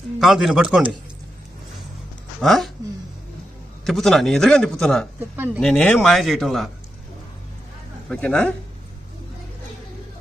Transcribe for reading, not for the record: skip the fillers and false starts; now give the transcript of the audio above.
కావాలి దీన్ని పట్టుకోండి. తిప్పుతున్నా, నీ ఎదురుగా తిప్పుతున్నా, నేనేం మాయ చేయటంలా, ఓకేనా?